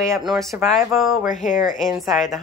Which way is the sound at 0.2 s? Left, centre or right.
Centre.